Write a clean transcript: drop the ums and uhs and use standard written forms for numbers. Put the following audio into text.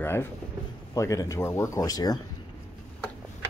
Drive, plug it into our workhorse here.